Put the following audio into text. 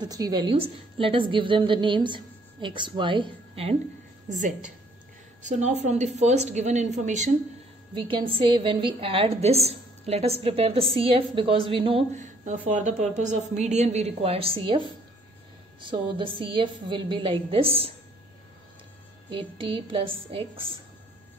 The three values. Let us give them the names X, Y and Z. So now from the first given information, we can say when we add this, let us prepare the CF, because we know for the purpose of median we require CF. So the CF will be like this: 80 plus X